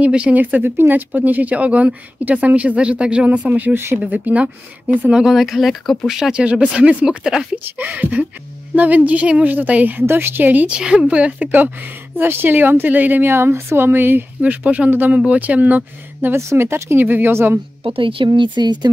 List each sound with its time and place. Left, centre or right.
0.0 s a woman's voice: centre
3.7 s speech: right
4.0 s a woman's voice: centre
5.0 s speech: centre
7.7 s a woman's voice: right
10.8 s a woman's voice: centre
16.3 s speech: right
18.6 s speech: right